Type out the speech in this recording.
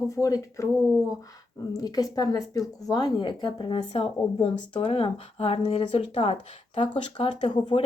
Говорить про якесь певне спілкування, яке принесе обом сторонам гарний результат. Також карти говорять.